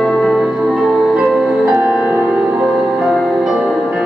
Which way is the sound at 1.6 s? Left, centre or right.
Right.